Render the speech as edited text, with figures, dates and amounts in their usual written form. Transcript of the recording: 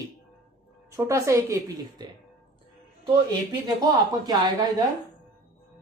छोटा सा एक एपी लिखते हैं। तो एपी देखो आपका क्या आएगा इधर।